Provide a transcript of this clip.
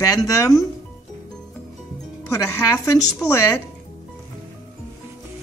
Bend them, put a half-inch split.